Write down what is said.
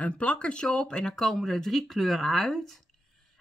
Een plakkertje op en dan komen er drie kleuren uit.